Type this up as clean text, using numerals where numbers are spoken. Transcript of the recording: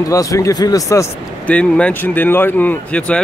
Und was für ein Gefühl ist das, den Menschen, den Leuten hier zu helfen?